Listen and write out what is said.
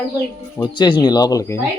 వచ్చేసింది లోపలికి.